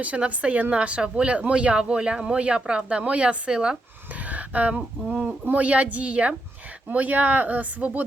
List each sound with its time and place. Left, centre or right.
0.0 s speech: right
4.1 s a sound: right
5.5 s speech: right